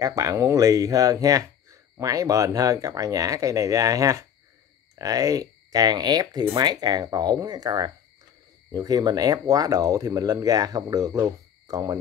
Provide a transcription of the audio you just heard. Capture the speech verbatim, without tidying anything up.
Các bạn muốn lì hơn ha, máy bền hơn, các bạn nhả cây này ra ha. Đấy, càng ép thì máy càng tổn các bạn. Nhiều khi mình ép quá độ thì mình lên ga không được luôn. Còn mình.